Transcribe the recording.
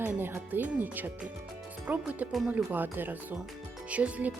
Негативничати, спробуйте помалювати разом, щось зліпити.